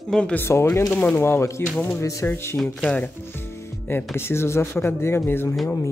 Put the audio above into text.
Bom, pessoal, olhando o manual aqui, vamos ver certinho, cara. É, precisa usar furadeira mesmo, realmente.